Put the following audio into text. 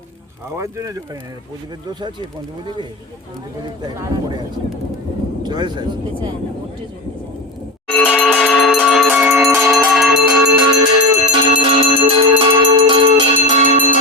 খাওয়ার জন্য জ্বলে না, প্রদীপের দোষ আছে। পঞ্চপ্রদীপে, পঞ্চপ্রদীপ তো এক নম্বরে আছে, চয়েস আছে। জ্বলতে চায় না, মোটে জ্বলতে চায় না।